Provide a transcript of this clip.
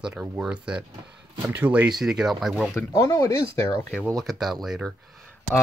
That are worth it. I'm too lazy to get out my world. And oh no, it is there. Okay, we'll look at that later.